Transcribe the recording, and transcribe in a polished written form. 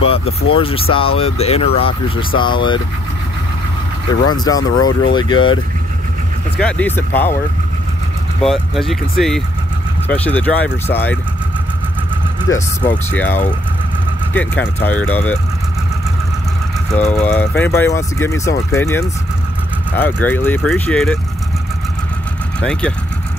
But the floors are solid, the inner rockers are solid. It runs down the road really good. It's got decent power, but as you can see, especially the driver's side, it just smokes you out. Getting kind of tired of it. So if anybody wants to give me some opinions, I would greatly appreciate it. Thank you.